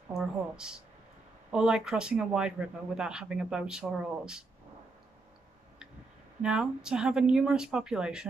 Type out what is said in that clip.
or a horse, or like crossing a wide river without having a boat or oars. Now, to have a numerous population.